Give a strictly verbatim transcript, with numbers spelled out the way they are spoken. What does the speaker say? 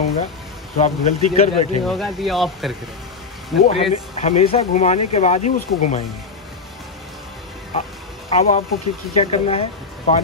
तो आप गलती कर बैठेंगे। होगा तो ये ऑफ करके वो हमे, हमेशा घुमाने के बाद ही उसको घुमाएंगे। अब आपको क्या, क्या करना है, पानी।